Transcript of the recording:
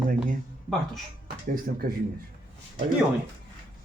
Na imię? Bartosz. Ja jestem Kazimierz. Miło mi.